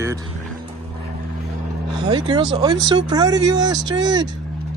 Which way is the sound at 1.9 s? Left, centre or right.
Centre.